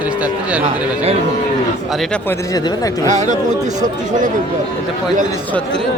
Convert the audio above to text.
33 এর ভিতরে বেচা। আর এটা 35-এ দেবেন না একটু বেশি? হ্যাঁ, এটা 35-36 হলে বেচবো। এটা 35-36।